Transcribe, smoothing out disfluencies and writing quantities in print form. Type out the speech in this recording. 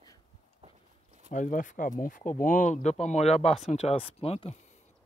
Mas vai ficar bom, ficou bom, deu para molhar bastante as plantas.